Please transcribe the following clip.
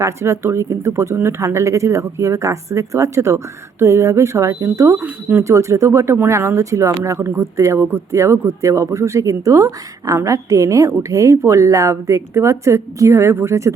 পারছিল। আর তরি কিন্তু প্রচণ্ড ঠান্ডা লেগেছিলো, দেখো কীভাবে কাশছে দেখতে পাচ্ছ তো। তো এইভাবেই সবাই কিন্তু চলছিল, তবু একটা মনে আনন্দ ছিল আমরা এখন ঘুরতে যাবো, ঘুরতে যাবো, ঘুরতে যাবো। অবশেষে কিন্তু আমরা ট্রেনে উঠেই পড়লাম। দেখতে পাচ্ছ কীভাবে বসেছে।